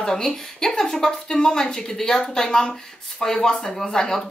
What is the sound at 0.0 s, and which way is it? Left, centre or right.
Speech, centre.